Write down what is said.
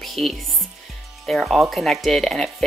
piece. They're all connected and it